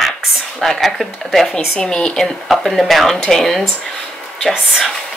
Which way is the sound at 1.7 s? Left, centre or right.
Left.